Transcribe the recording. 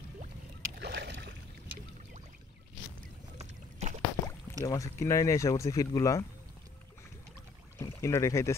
যে মাছের কিনারে নিয়ে এসে পড়ছে ফিটগুলা, কিনারে খাইতেছে।